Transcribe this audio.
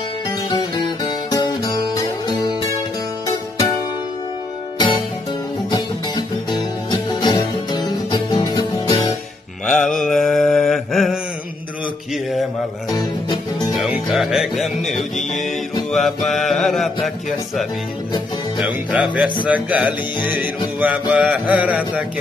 Malandro que é malandro, não carrega meu dinheiro, a barata que é sabida. Não travessa galinheiro, a barata que